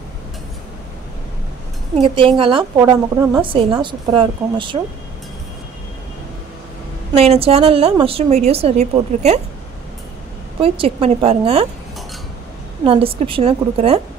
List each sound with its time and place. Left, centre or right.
2.0 s a woman's voice: centre
7.2 s a woman's voice: right
10.6 s a woman's voice: centre
12.8 s a woman's voice: centre